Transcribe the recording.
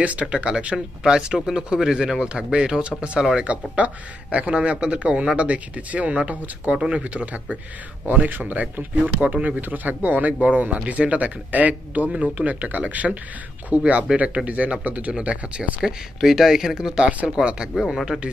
Best একটা collection, প্রাইসটাও কিন্তু খুবই রিজনেবল থাকবে। এটা হচ্ছে আপনার সালোয়ারের কাপড়টা। এখন আমি আপনাদেরকে ওড়নাটা দেখিয়ে দিচ্ছি। ওড়নাটা হচ্ছে কটনের ভিতরে থাকবে, অনেক সুন্দর, একদম পিওর কটনের ভিতরে থাকবে, অনেক বড় ওড়না। ডিজাইনটা দেখেন, একদমই নতুন একটা কালেকশন, খুবই আপডেট একটা ডিজাইন আপনাদের জন্য দেখাচ্ছি আজকে। তো এটা এখানে কিন্তু তারসেল করা থাকবে ওড়নাটা।